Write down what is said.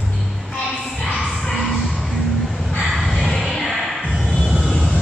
And scratch, scratch. Ready na?